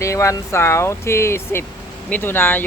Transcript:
ดีวันเสาร์ที่ 10 มิถุนาย